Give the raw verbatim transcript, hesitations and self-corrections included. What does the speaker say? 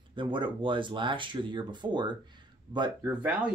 than what it was last year, the year before, but your value